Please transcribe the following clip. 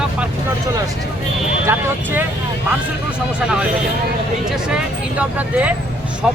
Parking লটে চলে আসছি, যাতে হচ্ছে মানুষের কোনো সমস্যা না হয় ভাইয়া। দিন শেষে end of the day.